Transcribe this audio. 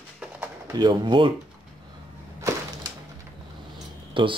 Jawohl. Das